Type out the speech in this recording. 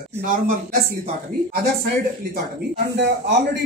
Normal less lithotomy, other side lithotomy, and already.